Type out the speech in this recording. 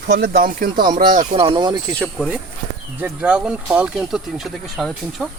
ফলের দাম কিন্তু আমরা এখন আনুমানিক হিসেব করি যে ড্রাগন ফল কিন্তু 300 থেকে 350।